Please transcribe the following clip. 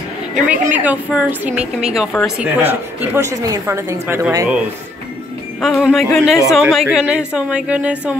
You're making me go first. He's making me go first. He pushes me in front of things, by the way. Oh my goodness, oh my goodness, oh my goodness, oh